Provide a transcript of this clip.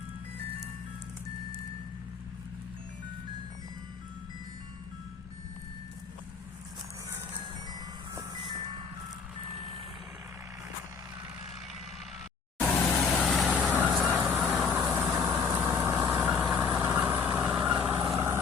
(no speech)